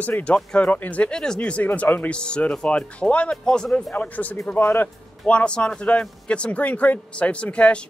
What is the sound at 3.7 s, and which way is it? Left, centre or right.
Speech, left.